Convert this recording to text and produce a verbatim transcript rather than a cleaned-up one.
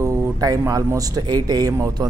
Time almost eight A M అవుతుంది.